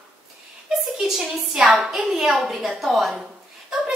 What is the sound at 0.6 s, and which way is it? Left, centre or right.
A woman's voice, centre.